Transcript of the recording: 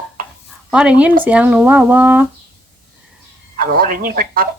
พอได้ยินเสียงหนูเว้าบ่ ฮัลโหลได้ยินไปครับ